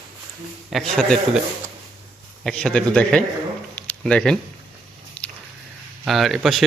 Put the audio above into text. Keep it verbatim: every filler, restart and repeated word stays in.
একসাথে একটু একসাথে একটু দেখাই, দেখেন। আর এপাশে।